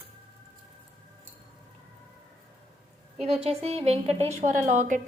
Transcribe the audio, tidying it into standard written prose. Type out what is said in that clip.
ఇది వచ్చేసి వెంకటేశ్వర లాకెట్.